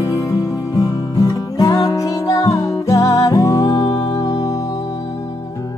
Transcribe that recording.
泣きながら。